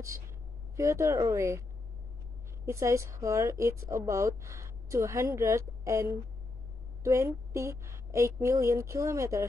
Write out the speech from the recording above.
Further away. It says here it's about 228 million kilometers.